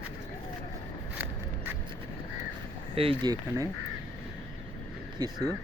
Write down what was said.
এই যে এখানে কিছু।